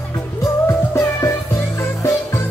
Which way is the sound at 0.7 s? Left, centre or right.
Left.